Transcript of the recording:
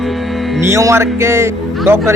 New ইয়র্কে doctor.